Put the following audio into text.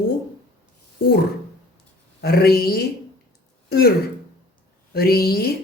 Ур, Ри, Ир, Рі.